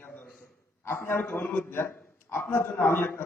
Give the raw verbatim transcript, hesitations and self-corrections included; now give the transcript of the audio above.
আপনি আমাকে অনুমতি দেন, আপনার জন্য আমি একটা।